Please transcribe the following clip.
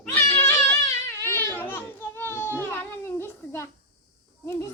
నేను తీస్తుందా? నేను.